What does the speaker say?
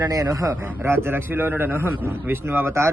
నేను రాజ్యలక్ష్మిలోనుడను విష్ణు అవతారు.